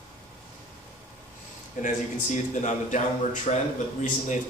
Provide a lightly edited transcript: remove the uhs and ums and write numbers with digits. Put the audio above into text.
And as you can see, it's been on a downward trend, but recently it's